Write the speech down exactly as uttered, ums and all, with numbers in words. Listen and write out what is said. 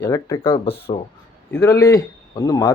Electrical bus. ಇದರಲ್ಲಿ ಒಂದು.